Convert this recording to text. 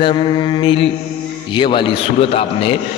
ये वाली सूरत आपने।